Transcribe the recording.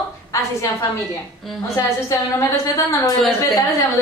Así sean familia. O sea, si usted a mí no me respeta, no lo voy a respetar, seamos.